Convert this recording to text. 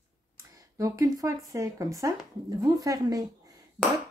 Donc une fois que c'est comme ça, vous fermez votre